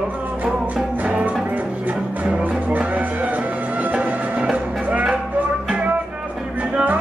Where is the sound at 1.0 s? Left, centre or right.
Right.